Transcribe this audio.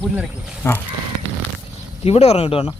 ആ ഇവിടെ പറഞ്ഞു കിട്ടും അണ്ണാ.